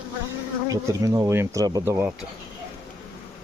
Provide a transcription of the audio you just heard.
Вже терміново їм треба давати.